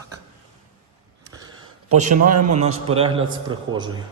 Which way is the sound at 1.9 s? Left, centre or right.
Right.